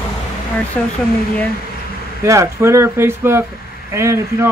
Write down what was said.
Our social media. Yeah, Twitter, Facebook, and if you know